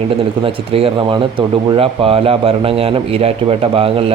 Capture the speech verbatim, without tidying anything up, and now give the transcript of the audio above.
നീണ്ടു നിൽക്കുന്ന ചിത്രീകരണമാണ് തൊടുപുഴ, പാലാ, ഭരണങ്ങാനം, ഈരാറ്റുപേട്ട ഭാഗങ്ങളിൽ.